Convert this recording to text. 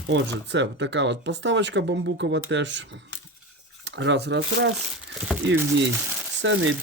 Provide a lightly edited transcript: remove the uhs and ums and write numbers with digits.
Отже, це така от поставочка бамбукова теж. Раз, раз, раз. І в ній все.